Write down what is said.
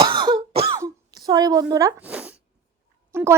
Sorry বন্ধুরা।